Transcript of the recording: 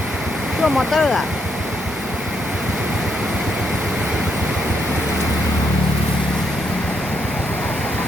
ชั่วมอเตอร์อะ